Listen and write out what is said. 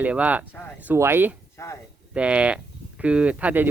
เลยว่า ใช่ สวย ใช่ แต่คือถ้าจะ